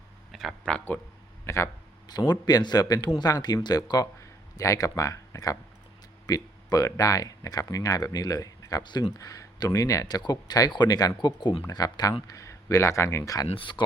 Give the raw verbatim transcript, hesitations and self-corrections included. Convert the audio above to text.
นะครับปรากฏนะครับ สมมุติเปลี่ยนเสิร์ฟเป็นทุ่งสร้างทีมเสิร์ฟก็ย้ายกลับมานะครับ ปิดเปิดได้นะครับง่ายๆแบบนี้เลยนะครับ ซึ่งตรงนี้เนี่ยจะควบใช้คนในการควบคุมนะครับ ทั้งเวลาการแข่งขันสก